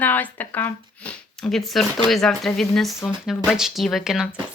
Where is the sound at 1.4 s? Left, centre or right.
Centre.